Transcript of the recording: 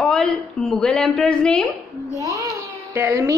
All Mughal emperor's name? Yes. Tell me.